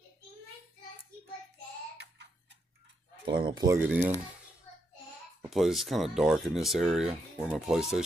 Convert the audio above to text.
But I'm going to plug it in. It's kind of dark in this area where my PlayStation.